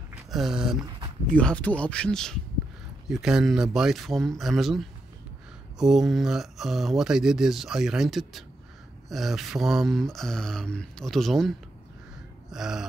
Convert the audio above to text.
You have two options. You can buy it from Amazon, or what I did is I rent it from AutoZone.